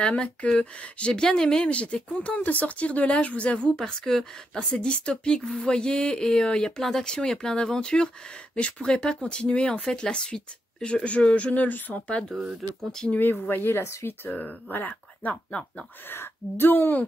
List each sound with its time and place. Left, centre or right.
0.0 s speech: centre
2.3 s speech: left
13.3 s speech: left
16.1 s speech: left